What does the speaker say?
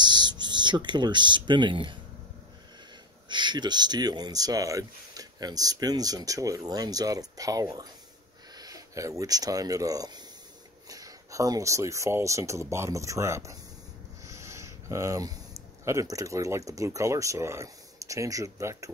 Circular spinning sheet of steel inside and spins until it runs out of power, at which time it harmlessly falls into the bottom of the trap. I didn't particularly like the blue color, so I changed it back to